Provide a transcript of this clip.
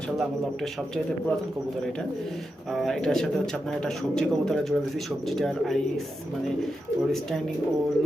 মাশাআল্লাহ আমার লফটের সবচাইতে পুরাতন কবুতর এটা। এটার সাথে হচ্ছে আপনার একটা সবজি কবুতরের জোড়া দিয়েছি। সবজিটার আইস মানে ওর স্ট্যান্ডিং ও।